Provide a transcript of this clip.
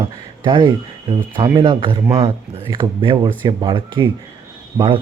ત્યારે સામેના ઘરમાં એક 2 વર્ષીય બાળક.